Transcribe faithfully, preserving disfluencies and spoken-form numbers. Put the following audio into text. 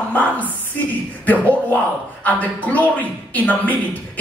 Man see the whole world and the glory in a minute?